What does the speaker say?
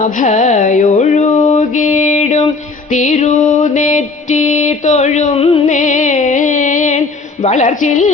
തിരുനെറ്റി തൊഴുന്നേൻ വളർച്ചിൽ.